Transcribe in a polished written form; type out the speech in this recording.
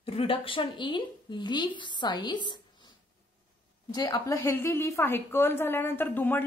Reduction in leaf size. जे आपलं healthy leaf आहे, curl झाल्यानंतर दुमडलं.